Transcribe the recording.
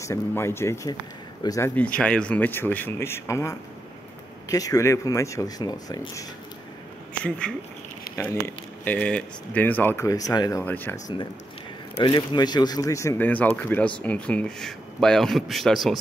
İşte My Jake'e özel bir hikaye yazılmaya çalışılmış ama keşke öyle yapılmaya çalışılmasaymış. Çünkü yani deniz halkı vesaire de var içerisinde. Öyle yapılmaya çalışıldığı için deniz halkı biraz unutulmuş. Bayağı unutmuşlar son.